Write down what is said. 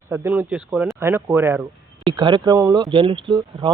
సద్వినియోగం చేసుకోవాలని ఆయన కోరారు. ఈ కార్యక్రమంలో జర్నలిస్టులు.